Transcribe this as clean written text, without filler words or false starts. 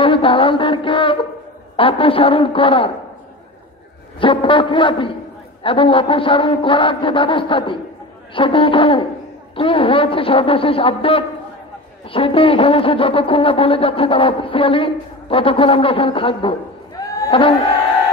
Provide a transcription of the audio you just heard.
এই দালালদেরকে অপসারণ করার যে প্রক্রিয়াটি এবং অপসারণ করার যে ব্যবস্থাটি, সেটি এখানে কি হয়েছে সর্বশেষ আপডেট, সেটি এখানে এসে যতক্ষণ না বলে যাচ্ছে তারা অফিসিয়ালি, ততক্ষণ আমরা এখানে থাকবো। এবং